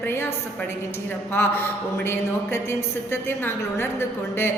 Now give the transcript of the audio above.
பிரயாசப்படுகின்றீரப்பா. உம்முடைய நோக்கத்தின் சித்தத்தையும் நாங்கள் உணர்ந்து கொண்டு.